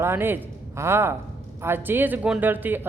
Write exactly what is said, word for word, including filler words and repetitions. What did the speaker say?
જ. હા, આજે જ ગોંડલથી.